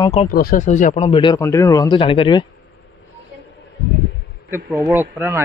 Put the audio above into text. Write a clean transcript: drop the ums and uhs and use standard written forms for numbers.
କ'ଣ କ'ଣ ପ୍ରୋସେସ୍ ହେଉଛି, ଆପଣ ଭିଡ଼ିଓରେ କଣ୍ଟିନ୍ୟୁ ରୁହନ୍ତୁ, ଜାଣିପାରିବେ। ଏତେ ପ୍ରବଳ ଖରା।